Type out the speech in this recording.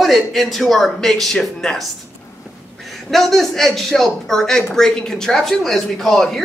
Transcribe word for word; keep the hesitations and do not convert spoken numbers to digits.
It into our makeshift nest. Now this eggshell or egg breaking contraption, as we call it here,